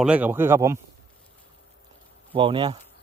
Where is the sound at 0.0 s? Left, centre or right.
Centre.